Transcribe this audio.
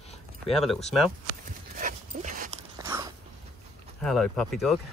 We have a little smell. Hello, puppy dog.